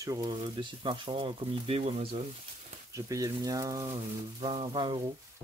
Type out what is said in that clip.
Sur des sites marchands comme eBay ou Amazon. J'ai payé le mien 20 euros.